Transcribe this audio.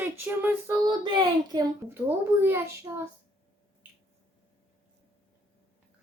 Чимось солоденьким. Попробую я щас.